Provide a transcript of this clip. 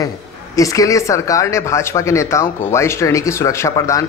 हैं। इसके लिए सरकार ने भाजपा के नेताओं को वाई श्रेणी की सुरक्षा प्रदान।